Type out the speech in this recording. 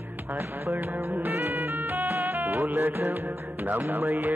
அர்ப்பணம். உலகம் நம்மை.